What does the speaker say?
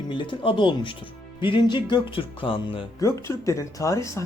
Milletin adı olmuştur. 1. Göktürk Kağanlığı. Göktürklerin tarih